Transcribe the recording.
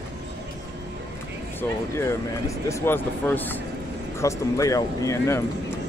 So yeah, man, this was the first custom layout B&M.